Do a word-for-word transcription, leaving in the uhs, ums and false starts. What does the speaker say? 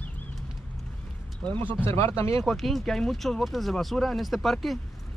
Podemos observar también, Joaquín, que hay muchos botes de basura en este parque.